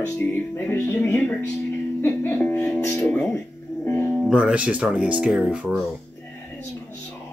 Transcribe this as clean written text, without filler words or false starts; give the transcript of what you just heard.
Steve. Maybe it's Jimi Hendrix. It's still going. Bro, that shit's starting to get scary for real. That is bizarre.